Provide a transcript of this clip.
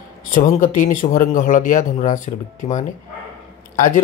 ଶୁଭଙ୍କ 3, ଶୁଭ ରଙ୍ଗ ହଳଦିଆ। ଧନୁରାଶିର ବ୍ୟକ୍ତିମାନେ ଆଜିର।